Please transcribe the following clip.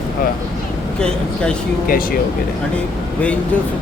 कॅशियो. कॅशियो वगैरे. आणि बेंजो.